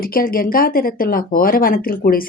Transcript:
ഒരിക്കൽ ഗംഗാതീരത്തുള്ള ഘോരവനത്തിൽ കൂടി.